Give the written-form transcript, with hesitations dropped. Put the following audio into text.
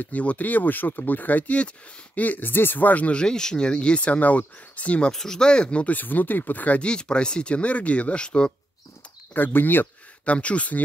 От него требовать, что-то будет хотеть. И здесь важно женщине, если она вот с ним обсуждает, ну, то есть внутри подходить, просить энергии, да, что как бы нет, там чувства не